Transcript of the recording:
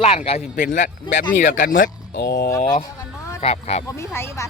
ร้านก็สิเป็นละแบบนี้แล้วกันหมดอ๋อ เดียวกันหมด ครับครับ บ่มีไผว่า